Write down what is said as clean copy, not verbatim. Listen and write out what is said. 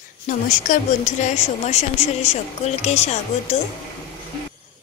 নমস্কার বন্ধুরা, সোমার সংসারে সকলকে স্বাগত।